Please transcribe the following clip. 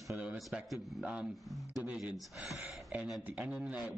For their respective divisions. And at the end of the night,